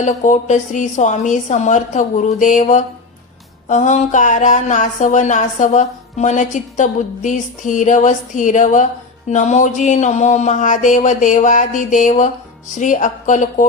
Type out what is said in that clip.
अक्कलकोट श्री स्वामी समर्थ गुरुदेव. अहंकारा नासव नासव, मनचित्त बुद्धी स्थिरव स्थिरव. नमोजी नमो महादेव देवादिदेव श्री अक्कलकोट.